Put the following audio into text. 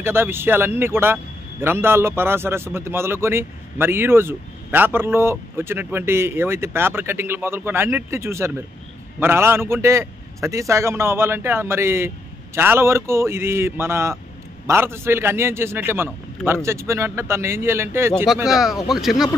కదా విషయాలన్నీ కూడా గ్రంథాల్లో పరాశర స్మృతి మొదలుకొని మరి ఈరోజు పేపర్లో వచ్చినటువంటి ఏవైతే పేపర్ కటింగ్లు మొదలుకొని అన్నింటినీ చూశారు మీరు. మరి అలా అనుకుంటే సతీ సాగమనం అవ్వాలంటే మరి చాలా వరకు ఇది మన భారత స్త్రీలకు అన్యాయం చేసినట్టే. మనం భర్త చచ్చిపోయిన వెంటనే తను ఏం చేయాలంటే ఒక చిన్నప్పుడు.